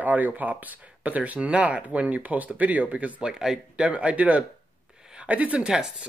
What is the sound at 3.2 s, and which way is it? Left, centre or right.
Speech, centre.